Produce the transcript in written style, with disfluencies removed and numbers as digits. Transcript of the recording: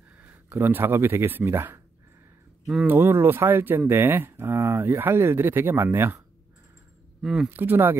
그런 작업이 되겠습니다. 오늘로 4일째인데 할 일들이 되게 많네요. 꾸준하게.